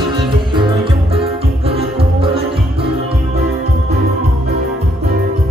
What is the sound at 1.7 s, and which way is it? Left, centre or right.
Music, centre.